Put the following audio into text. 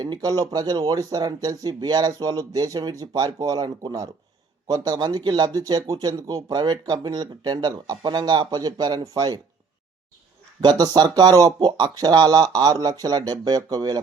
ఎన్నికల్లో ప్రజలు ఓడిస్తారని తెలిసి బీఆర్ఎస్ వాళ్ళు దేశం విడిచి పారిపోవాలనుకున్నారు. కొంతమందికి లబ్ధి చేకూర్చేందుకు ప్రైవేట్ కంపెనీలకు టెండర్ అప్పనంగా అప్పజెప్పారని ఫైర్. గత సర్కారు అప్పు అక్షరాల 6,71,000.